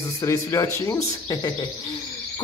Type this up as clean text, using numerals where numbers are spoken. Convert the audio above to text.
Os três filhotinhos.